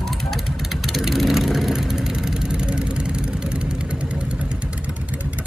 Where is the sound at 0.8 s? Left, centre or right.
Centre.